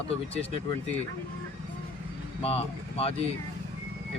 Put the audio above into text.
మాతో విచ్చేసినటువంటి మా మాజీ.